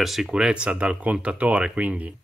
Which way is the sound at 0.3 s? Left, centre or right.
Centre.